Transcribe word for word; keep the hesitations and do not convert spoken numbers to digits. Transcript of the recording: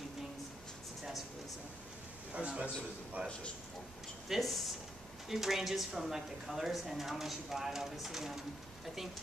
Things successfully. So How expensive is the plastic? This, it ranges from like the colors and how much you buy it, obviously. Um, I think.